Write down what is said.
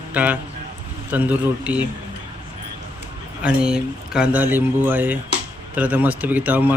तंदूर रोटी आणि कांदा लिंबू आहे. तर आता मस्तपैकी ताव.